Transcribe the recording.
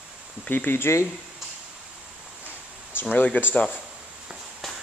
From PPG. Some really good stuff.